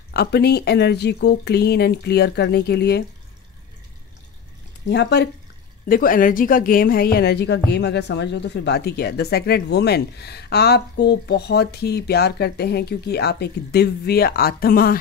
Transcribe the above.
अपनी एनर्जी को clean and clear करने के लिए। यहाँ पर देखो एनर्जी का गेम है, ये एनर्जी का गेम अगर समझ लो तो फिर बात ही क्या है। The sacred women आपको बहुत ही प्यार करते हैं क्योंकि आप एक दिव्य आत्मा।